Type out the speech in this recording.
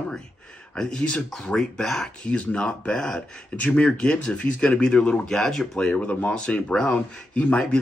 He's a great back. He's not bad. And Jahmyr Gibbs, if he's going to be their little gadget player with Amon St. Brown, he might be